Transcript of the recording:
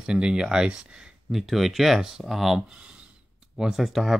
And then your eyes need to adjust. Once I start